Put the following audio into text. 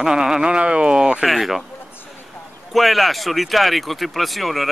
No, non avevo seguito. Qua e là, solitari in contemplazione.